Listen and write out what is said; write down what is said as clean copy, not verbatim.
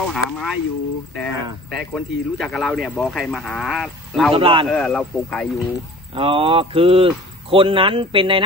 หาไม้อยู่ แต่คนที่รู้จักกับเราเนี่ยบอกให้มาหาเรา เราปลูกไผ่อยู่ อ๋อคือคนนั้นเป็นใน